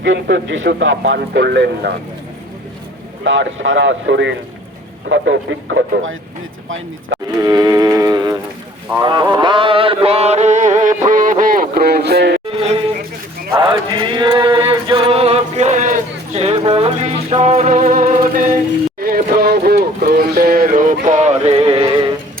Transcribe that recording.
কিন্তু যিশু তা পান করলেন না। তার সারা শরীর ক্ষত বিক্ষত। আমার পরে প্রভু ক্রুশে আজি যোগে সে বলি স্মরণে প্রভু ক্রুশের উপরে।